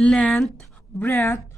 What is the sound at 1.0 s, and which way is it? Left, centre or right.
Speech, left.